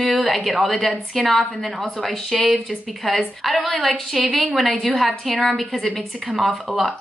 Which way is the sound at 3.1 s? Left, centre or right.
Centre.